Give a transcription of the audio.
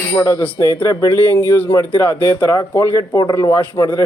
ಮಾಡೋದು ಸ್ನೇಹಿತರೆ, ಬೆಳ್ಳಿ ಹೆಂಗೆ ಯೂಸ್ ಮಾಡ್ತೀರಾ ಅದೇ ಥರ ಕೋಲ್ಗೇಟ್ ಪೌಡ್ರಲ್ಲಿ ವಾಶ್ ಮಾಡಿದ್ರೆ.